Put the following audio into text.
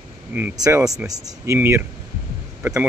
Целостность и мир. Потому